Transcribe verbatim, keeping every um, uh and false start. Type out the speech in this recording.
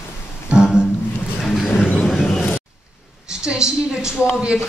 Amen. Szczęśliwy człowiek,